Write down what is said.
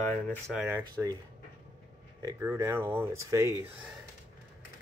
And this side actually, it grew down along its face.